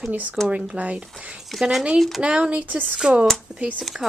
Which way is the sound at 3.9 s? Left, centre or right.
Centre.